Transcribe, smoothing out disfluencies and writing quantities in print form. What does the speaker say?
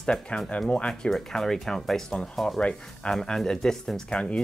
Step count, a more accurate calorie count based on heart rate, and a distance count.